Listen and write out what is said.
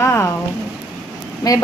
Wow. मैं।